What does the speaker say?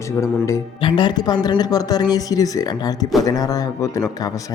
ുമുണ്ട്. 2012-ൽ പുറത്തിറങ്ങിയ സീരീസ് 2016 ആയപ്പോഴത്തിനൊക്കെ.